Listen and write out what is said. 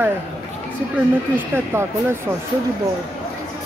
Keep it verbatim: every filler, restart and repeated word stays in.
É simplesmente um espetáculo, olha só, show de bola.